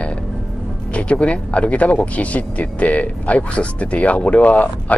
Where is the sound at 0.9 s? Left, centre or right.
Left.